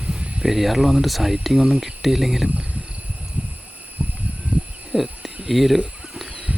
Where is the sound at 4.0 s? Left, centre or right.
Right.